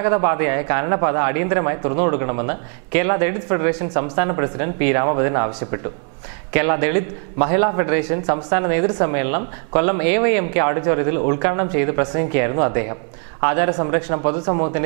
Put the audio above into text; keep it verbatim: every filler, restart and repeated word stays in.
പാതയായ കാനനപാത അടിയന്തരമായി തുറന്നുകൊടുക്കണമെന്ന് കേരള ദളിത് ഫെഡറേഷൻ സംസ്ഥാന president P Ramabhadran ആവശ്യപ്പെട്ടു. കേരള ദളിത് മഹിളാ ഫെഡറേഷൻ സംസ്ഥാന നേതൃസമ്മേളനം കൊല്ലം A Y M K ഓഡിറ്റോറിയത്തിൽ ഉദ്ഘാടനം ചെയ്ത് പ്രസംഗിക്കുകയായിരുന്നു അദ്ദേഹം. ആചാര സംരക്ഷണം പൊതുസമൂഹത്തിന്റെ